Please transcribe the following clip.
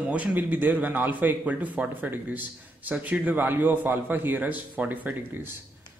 Motion will be there when alpha equal to 45 degrees. Substitute the value of alpha here as 45 degrees.